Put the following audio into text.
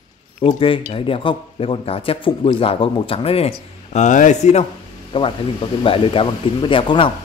Ok, đấy, đẹp không? Đây con cá chép phụng đuôi dài có màu trắng đấy này. Đấy, xịn không? Các bạn thấy mình có cái bể lưới cá bằng kính có đẹp không nào?